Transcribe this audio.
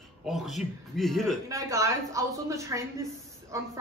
Oh, because you hit it. You know, guys, I was on the train this on